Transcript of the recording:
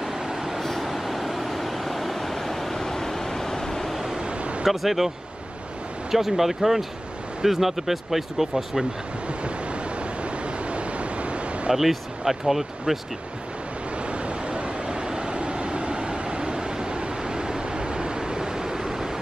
Gotta say though, judging by the current, this is not the best place to go for a swim. At least I'd call it risky.